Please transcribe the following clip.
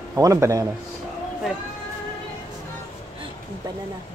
I want a banana. Where? Banana.